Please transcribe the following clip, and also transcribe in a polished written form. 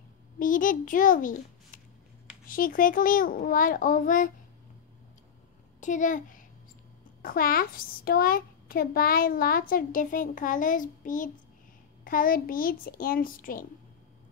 beaded jewelry. She quickly ran over to the craft store to buy lots of different colored beads and string.